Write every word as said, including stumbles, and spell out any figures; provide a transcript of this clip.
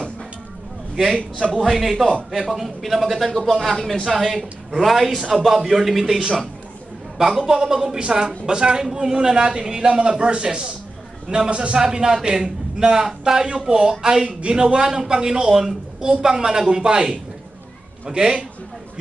Okay? Sa buhay na ito. Kaya pag pinamagatan ko po ang aking mensahe, Rise Above Your Limitation. Bago po ako mag-umpisa, basahin po muna natin yung ilang mga verses na masasabi natin na tayo po ay ginawa ng Panginoon upang managumpay. Okay?